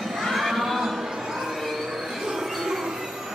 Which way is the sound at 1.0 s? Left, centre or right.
Centre.